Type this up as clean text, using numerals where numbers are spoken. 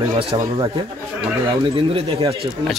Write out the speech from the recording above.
বাস চালাতে থাকে, আমাদের অনেক দিন ধরে দেখে আসছে কোনো।